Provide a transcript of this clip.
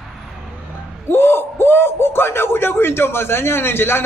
Kukhona okunye kuyintombazanyana nje lana.